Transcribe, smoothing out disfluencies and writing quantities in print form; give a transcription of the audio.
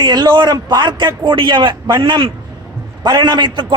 எல்லோரும் பார்க்கக்கூடிய வண்ணம் பரிணமித்துக்.